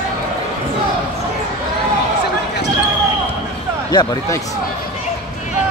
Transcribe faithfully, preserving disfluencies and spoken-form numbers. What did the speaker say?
Yeah, buddy, thanks.